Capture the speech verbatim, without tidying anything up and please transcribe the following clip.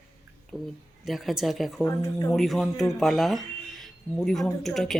তো দেখা যাক এখন মুড়িঘণ্টর পালা। মুড়িঘণ্টটা।